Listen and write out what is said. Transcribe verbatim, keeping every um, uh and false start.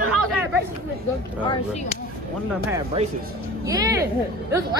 House had braces with. All right, see you. One of them had braces. Yeah. It was.